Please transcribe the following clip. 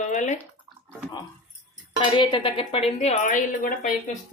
కావాలి. కర్రీ అయితే దగ్గర పడింది, ఆయిల్ కూడా పైకి వస్తుంది.